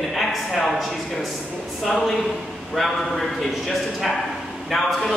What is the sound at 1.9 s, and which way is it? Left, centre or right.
Speech, centre.